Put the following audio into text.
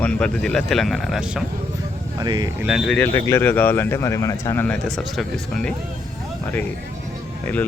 వనపర్తి జిల్లా, తెలంగాణ రాష్ట్రం. మరి ఇలాంటి వీడియోలు రెగ్యులర్గా కావాలంటే మరి మన ఛానల్ని అయితే సబ్స్క్రైబ్ చేసుకోండి. మరి వీళ్ళు.